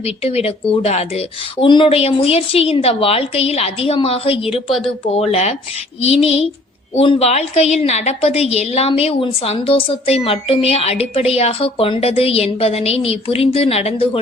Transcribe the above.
விட்டுவிடக்கூடாது. உன்னுடைய முயற்சி இந்த வாழ்க்கையில் அதிகமாக இருப்பது போல இனி உன் வாழ்க்கையில் நடப்பது எல்லாமே உன் சந்தோஷத்தை மட்டுமே அடிப்படையாக கொண்டது என்பதனை நீ புரிந்து நடந்து.